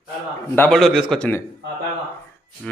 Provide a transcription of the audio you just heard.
Double door తీసుకొచ్చింది.